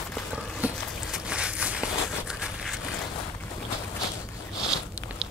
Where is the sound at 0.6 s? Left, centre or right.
Right.